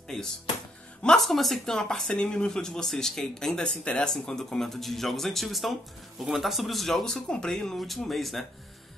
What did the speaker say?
É isso. Mas como eu sei que tem uma parcelinha minúscula de vocês que ainda se interessam quando eu comento de jogos antigos, então vou comentar sobre os jogos que eu comprei no último mês, né?